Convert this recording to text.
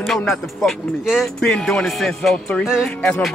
Know not to fuck with me. Yeah. Been doing it since 03. Yeah. Ask my